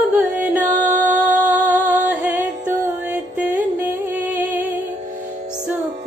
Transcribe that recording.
डूबना है तो इतने।